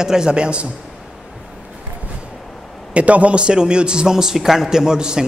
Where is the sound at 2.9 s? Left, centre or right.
Right; by 5.2 s centre.